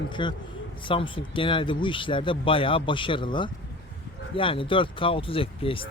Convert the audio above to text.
Çünkü Samsung genelde bu işlerde bayağı başarılı. Yani 4K 30 FPS.